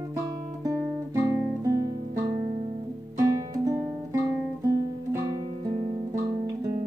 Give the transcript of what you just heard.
(no speech)